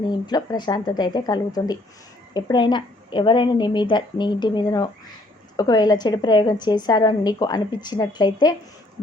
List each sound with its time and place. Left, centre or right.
0.0 s a woman's voice: centre